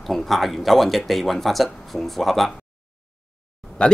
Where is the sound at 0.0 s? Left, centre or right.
Centre.